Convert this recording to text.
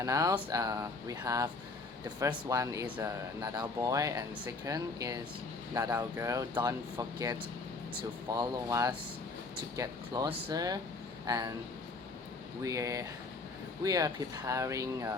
Announced, we have the first one is Nadao boy and second is Nadao girl. Don't forget to follow us to get closer, and we are preparing.